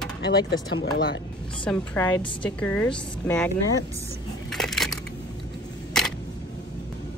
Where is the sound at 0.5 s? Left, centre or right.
Left.